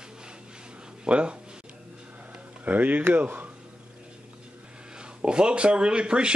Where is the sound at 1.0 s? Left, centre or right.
Right.